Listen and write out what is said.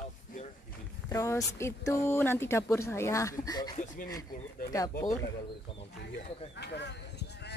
Terus itu nanti dapur saya. Dapur.